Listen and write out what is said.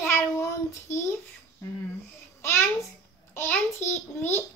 It had long teeth. And he eat meat.